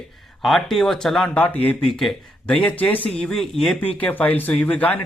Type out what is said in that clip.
RTO challan .apk. దయచేసి ఇవి APK files, ఇవి కానీ.